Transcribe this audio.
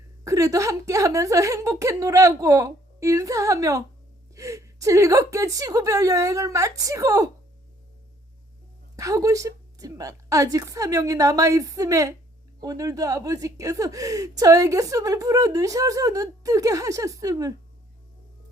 그래도 함께하면서 행복했노라고 인사하며 즐겁게 지구별 여행을 마치고 가고 싶지만 아직 사명이 남아있음에 오늘도 아버지께서 저에게 숨을 불어넣으셔서 눈뜨게 하셨음을.